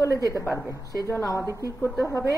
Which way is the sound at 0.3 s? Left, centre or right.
Left.